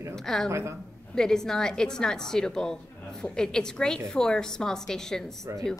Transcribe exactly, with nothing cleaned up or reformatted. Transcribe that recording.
You know, Um, Python? But it's not, it's not suitable for, it, it's great Okay. for small stations Right. who